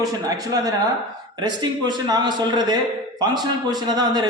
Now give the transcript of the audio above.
Position ஆக்சுவலாக வந்து என்னன்னா ரெஸ்டிங் பொசிஷன் நாங்கள் சொல்றது ஃபங்க்ஷனல் பொசிஷனை தான் வந்து.